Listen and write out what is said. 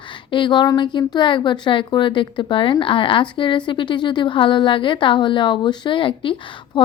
এই গরমে কিন্তু একবার ট্রাই করে দেখতে পারেন। আর আজকের রেসিপিটি যদি ভালো লাগে তাহলে অবশ্যই একটি